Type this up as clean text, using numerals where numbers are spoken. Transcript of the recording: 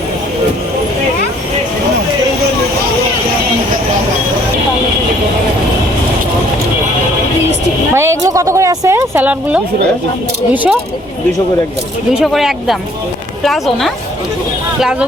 ভাই এগুলো কত করে আছে স্যালাডগুলো? 200? 200 করে একদম। 200 করে একদম। প্লাজো না? প্লাজো।